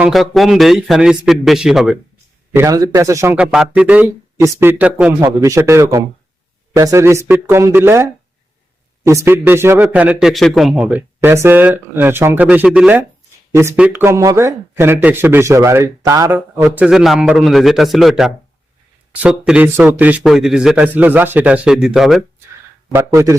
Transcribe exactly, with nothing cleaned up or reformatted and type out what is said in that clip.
সংখ্যা কম দেই, ফ্যানের স্পিড বেশি হবে। এখানে যদি প্যাচের সংখ্যা বাড়তি দেই, স্পিডটা কম হবে। বিষয়টা এরকম। প্যাচের স্পিড কম দিলে স্পিড বেশি হবে, ফ্যানের টেকসই কম হবে। প্যাচের সংখ্যা বেশি দিলে স্পিড কম হবে, ফ্যানের টেকসই বেশি হবে। আর এই তার হচ্ছে যে নাম্বার অনুযায়ী যেটা ছিল এটা ছত্রিশ, চৌত্রিশ, পঁয়ত্রিশ যেটা ছিল যা সেটা সে দিতে হবে। বাট পঁয়ত্রিশ।